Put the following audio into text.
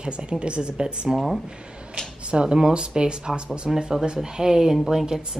Because I think this is a bit small. So the most space possible. So I'm going to fill this with hay and blankets.